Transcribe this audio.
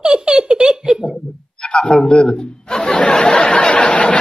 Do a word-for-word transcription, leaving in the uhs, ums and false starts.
Jeta, faleminderit.